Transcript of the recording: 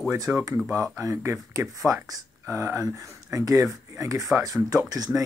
We're talking about and give facts and give facts from doctors' names.